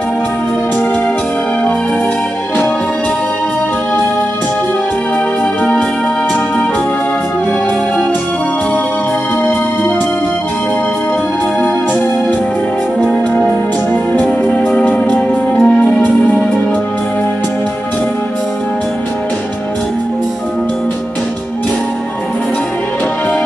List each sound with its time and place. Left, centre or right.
14.1 s music: left